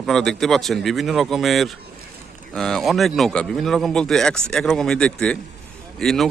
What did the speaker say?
আপনারা দেখতে পাচ্ছেন বিভিন্ন রকমের অনেক নৌকা, বিভিন্ন রকম বলতে একরকমই দেখতে। এই নৌকা।